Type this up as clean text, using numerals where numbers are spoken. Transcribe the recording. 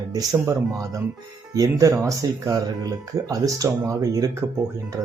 December மாதம் எந்த ராசிக்காரர்களுக்கு அதிர்ஷ்டமாக இருக்க போகின்றது?